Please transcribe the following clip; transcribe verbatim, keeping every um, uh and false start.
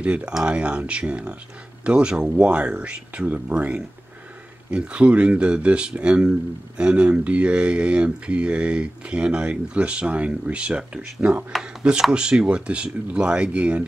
Ion channels. Those are wires through the brain, including the this N, N M D A, A M P A, canine, glycine receptors. Now, let's go see what this ligand